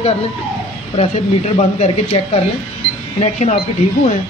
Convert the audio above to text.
कर लें और ऐसे मीटर बंद करके चेक कर लें कनेक्शन आपके ठीक हुए हैं।